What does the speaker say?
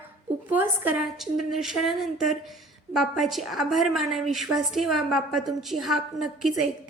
उपवास करा. चंद्रदर्शनानंतर बाप्पाचे आभार माना, विश्वास ठेवा, बाप्पा तुमची हाक नक्कीच ऐकते.